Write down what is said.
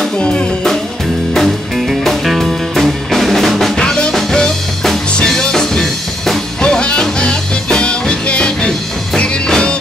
Born. I love her, she loves me. Oh, how happy now we can be. Making love.